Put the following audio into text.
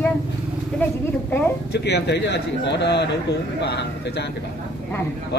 Cái này chỉ đi thực tế. Trước kia em thấy là chị có đấu tố với bà Hằng một thời gian thì phải. Có.